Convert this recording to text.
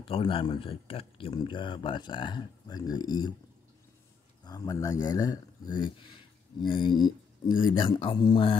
Tối nay mình sẽ cắt giùm cho bà xã và người yêu. Đó, mình là vậy đó, người đàn ông.